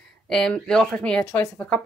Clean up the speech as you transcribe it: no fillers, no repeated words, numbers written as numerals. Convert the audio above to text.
They offered me a choice of a couple.